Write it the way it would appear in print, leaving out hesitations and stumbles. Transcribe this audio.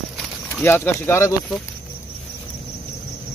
ये आज का शिकार है दोस्तों।